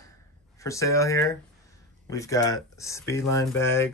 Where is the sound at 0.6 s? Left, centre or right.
Centre.